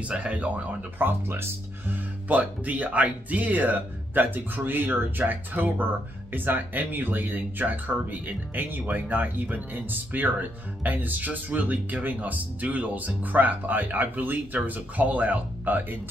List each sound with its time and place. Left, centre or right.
0.1 s speech: right
0.9 s speech: right